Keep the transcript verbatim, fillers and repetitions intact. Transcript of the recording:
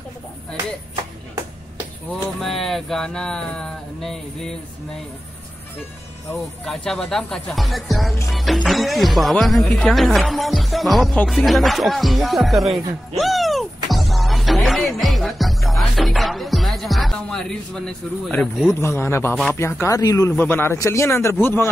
अरे वो मैं गाना नहीं, रील्स नहीं, ए, वो काचा बादाम काचा। अरे ये बाबा है कि क्या है यार? बाबा फॉक्सी की जगह चौकसी, ये क्या कर रहे हैं? नहीं नहीं नहीं, डांस नहीं करते। मैं जहाँ आता हूँ वहाँ रील्स बनने शुरू हो। अरे भूत भगाना बाबा, आप यहाँ कहाँ रील उल बना रहे हैं? चलिए ना अंदर, भूत भगाना।